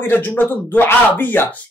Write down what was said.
এটা জুমলাতুন দুআবিয়া।